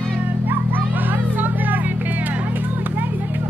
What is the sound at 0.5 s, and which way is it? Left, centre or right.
Music, right.